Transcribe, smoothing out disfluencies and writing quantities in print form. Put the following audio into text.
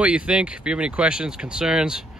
What you think, if you have any questions, concerns,